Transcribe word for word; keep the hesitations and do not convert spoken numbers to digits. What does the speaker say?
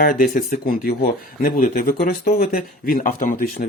п'ять-десять секунд його не будете використовувати, він автоматично.